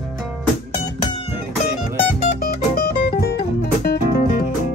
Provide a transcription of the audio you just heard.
Make it ding-a-ling.